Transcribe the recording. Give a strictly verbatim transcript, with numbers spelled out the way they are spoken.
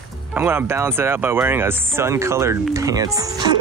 I'm gonna balance that out by wearing a sun-colored pants.